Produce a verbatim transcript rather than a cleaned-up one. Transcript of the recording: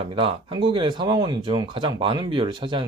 합니다. 한국인의 사망 원인 중 가장 많은 비율을 차지하는.